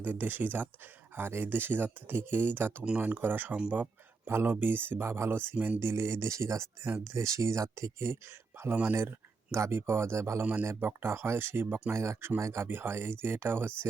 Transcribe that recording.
দেশি জাত। আর এই দেশি জাত থেকেই জাত উন্নয়ন করা সম্ভব। ভালো বীজ বা ভালো সিমেন্ট দিলে এই দেশি গাছ, দেশি জাত থেকে ভালো মানের গাভী পাওয়া যায়, ভালো মানের বকনা হয়, সেই বকনায় এক সময় গাভী হয়। এই যে এটা হচ্ছে।